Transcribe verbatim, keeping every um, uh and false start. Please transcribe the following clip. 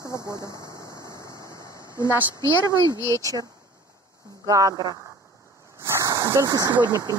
Года. И наш первый вечер в Гаграх. Только сегодня.